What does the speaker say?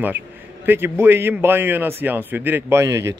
Var. Peki bu eğim banyoya nasıl yansıyor? Direkt banyoya geç.